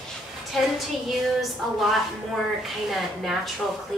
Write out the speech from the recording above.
Tend to use a lot more kind of natural, clean.